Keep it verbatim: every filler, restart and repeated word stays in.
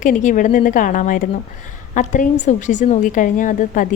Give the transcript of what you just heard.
എനിക്ക് ഇവിടെ നിന്ന് കാണാമായിരുന്നു. അത്രയും സൂക്ഷിച്ച് നോക്കിക്കഴിഞ്ഞാൽ അത് പതി.